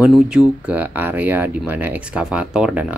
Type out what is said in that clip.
Menuju ke area di mana ekskavator dan